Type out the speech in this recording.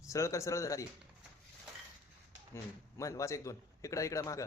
सरळ कर, सरळ धर आधी. म्हण, वाच एक दोन. इकडं इकडं मागं.